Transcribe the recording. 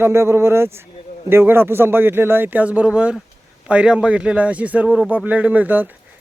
आंब्याबरोबरच देवगड हापूस आंबा घेतलेला आहे, त्याचबरोबर पायरी आंबा घेतलेला आहे. अशी सर्व रोपं आपल्याकडे मिळतात.